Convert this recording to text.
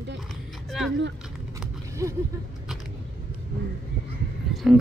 Zoo.